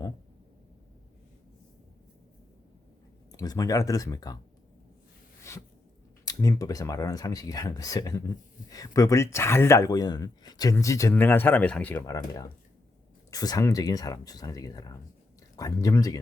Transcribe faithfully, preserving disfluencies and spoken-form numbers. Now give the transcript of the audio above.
무슨 말인지 알아들었습니까? 민법에서 말하는 상식이라는 것은 법을 잘 알고 있는 전지전능한 사람의 상식을 말합니다. 추상적인 사람, 추상적인 사람, 관념적인.